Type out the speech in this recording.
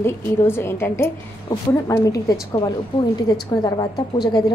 ఈరోజు ఏంటంటే ఉప్పును మనం ఇంటికి తెచ్చుకోవాలి. ఉప్పు ఇంటికి తెచ్చుకున్న తర్వాత పూజ గదిలో.